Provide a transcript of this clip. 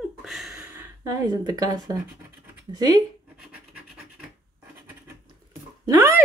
Ay, Santa Casa. See? No!